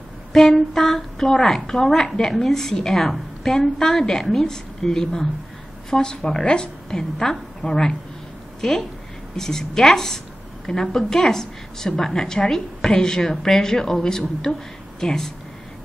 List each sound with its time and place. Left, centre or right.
0.3 s a woman's voice: centre
7.6 s speech: left
8.5 s a woman's voice: centre